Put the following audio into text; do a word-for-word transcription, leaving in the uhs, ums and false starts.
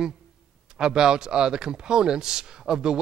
About uh, the components of the